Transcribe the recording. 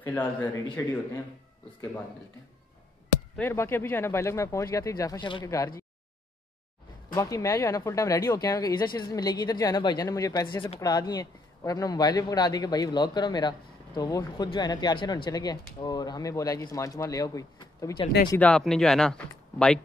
फिलहाल ज़रा ready shady होते हैं, उसके बाद मिलते हैं। तो यार बाकी अभी जो है ना भाई लोग मैं पहुँच गया था जाफ़र शाफा के घर जी। तो बाकी मैं जो है ना full time ready होके आया हूँ कि इज्जत शिज्जत मिलेगी। इधर जो है ना भाईजान ने मुझे पैसे शैसे पकड़ा दिए हैं और अपना मोबाइल भी पकड़ा दिया कि भाई व्लॉग करो मेरा। तो वो खुद जो है ना तैयार श्यार होने चले गए और हमें बोला जी सामान वामान ले आओ कोई। तो अभी चलते हैं सीधा अपने जो है ना बाइक।